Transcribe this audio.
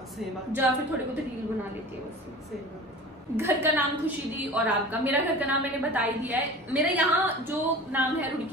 सही बात। या फिर थोड़ी बहुत रील बना लेती है बस। सही बात। घर का नाम खुशी दी और आपका, मेरा घर का नाम मैंने बता ही दिया है। मेरा यहाँ जो नाम है रुड़की।